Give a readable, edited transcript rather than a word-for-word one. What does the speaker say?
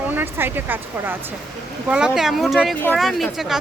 ওনার সাইডে কাজ করা আছে, গলাতে এমব্রয়ডারি করা, নিচে কাজ।